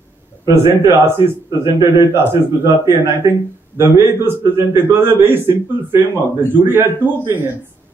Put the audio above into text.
Presented, Ashish presented it, Ashish Gujrathi, and I think the way it was presented, it was a very simple framework. The jury had two opinions.